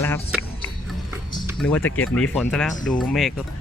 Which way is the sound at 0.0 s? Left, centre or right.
Centre.